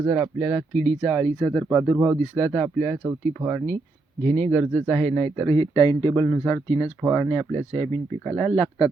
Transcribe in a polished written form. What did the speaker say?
जर आपल्याला किडीचा, अळीचा जर प्रादुर्भाव दिसला तर आपल्याला चौथी फवारणी घेणे गरजेचं आहे, नाहीतर हे टाईमटेबलनुसार तीनच फवारणी आपल्या सोयाबीन पिकाला लागतात.